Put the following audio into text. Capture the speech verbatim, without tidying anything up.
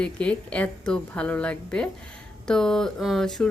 Cake এত ভালো লাগবে। তো শুরু।